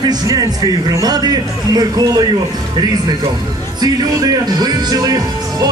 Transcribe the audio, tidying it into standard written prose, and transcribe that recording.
Опішнянської громади Миколою Різником. Ці люди вивчили.